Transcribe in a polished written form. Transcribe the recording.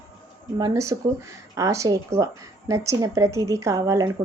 మనసుకు ఆశ ఎక్కువ. నచ్చిన ప్రతిదీ కావాలనుకుంటుంది.